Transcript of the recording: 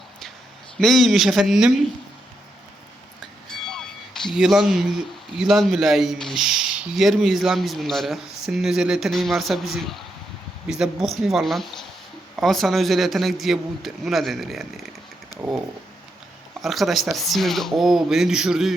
Neymiş efendim? Yılan mülayimmiş. Yer miyiz lan biz bunları? Senin özel yeteneğin varsa bizde bok mu var lan? Al sana özel yetenek diye buna denir yani. O arkadaşlar sinirdi. O beni düşürdü.